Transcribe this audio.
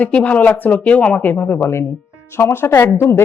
কি ভালো লাগছিল কেউ আমাকে এভাবে বলেনি। সমস্যাটা একদম।